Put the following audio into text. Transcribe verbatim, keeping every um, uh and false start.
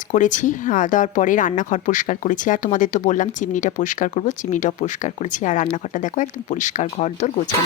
করেছি, দেওয়ার পরে রান্নাঘর পরিষ্কার করেছি। আর তোমাদের তো বললাম চিমনিটা পরিষ্কার করবো, চিমনিটা পরিষ্কার করেছি। আর রান্নাঘরটা দেখো একদম পরিষ্কার, ঘর দোর গোছানো।